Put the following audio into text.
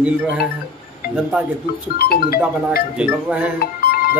मिल रहे हैं, जनता के दुख सुख को मुद्दा बना करके लड़ रहे हैं।